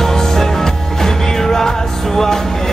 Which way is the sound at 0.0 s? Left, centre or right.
Centre.